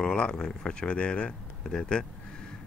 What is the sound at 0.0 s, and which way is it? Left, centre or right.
Speech, centre.